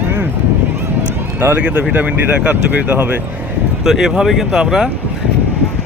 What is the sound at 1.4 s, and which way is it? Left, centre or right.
Speech, right.